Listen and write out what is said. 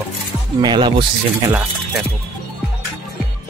মেলা বসেছে, মেলা দেখো।